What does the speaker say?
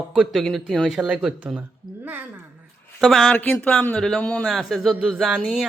করতো কিন্তু টিয়া পয়সার করতো না। না না না। তবে আর কিন্তু আপনার হইলো মনে আছে, যদ্দূর জানি।